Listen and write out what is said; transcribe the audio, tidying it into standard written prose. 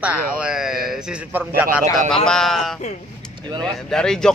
Weh, si from Jakarta, Bapak. Gimana, Pak? Dari.